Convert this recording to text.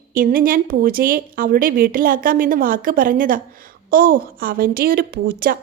ഇന്ന് ഞാൻ പൂജയെ അവളുടെ വീട്ടിലാക്കാമെന്ന് വാക്ക് പറഞ്ഞതാ. ഓ, അവന്റെ ഒരു പൂച്ച.